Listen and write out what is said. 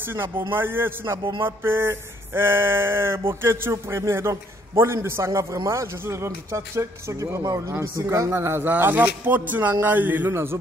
Si na boma ye, si na boma mpe Boketshu premier. Donc bolimbisanga vraiment, je suis de Londres Tchatchek, soki vraiment olimbisi nga, aza pote na ngai. Lelo nazo.